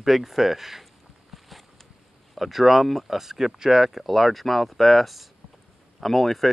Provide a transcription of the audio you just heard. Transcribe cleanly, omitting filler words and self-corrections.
Big fish. A drum, a skipjack, a largemouth bass. I'm only